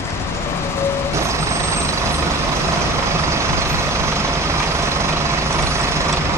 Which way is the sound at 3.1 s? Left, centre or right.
Right.